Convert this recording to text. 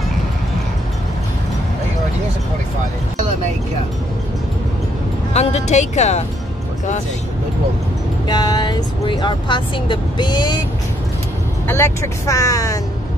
He already is a qualified Maker. Undertaker. Gosh. Good one. Guys, we are passing the big electric fan.